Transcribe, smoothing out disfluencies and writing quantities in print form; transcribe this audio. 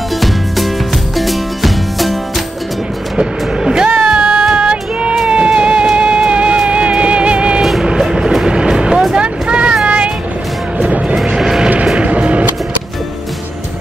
Go! Yay! Hold on tight!